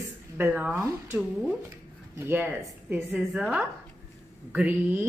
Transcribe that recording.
Belong to, yes, this is a green.